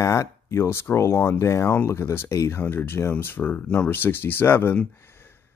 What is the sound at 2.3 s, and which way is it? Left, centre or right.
Speech, left.